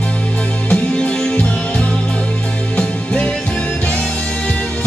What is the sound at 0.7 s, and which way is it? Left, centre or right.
Music, centre.